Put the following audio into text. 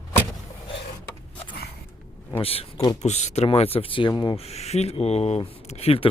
Ось корпус тримається в цьому фільтр.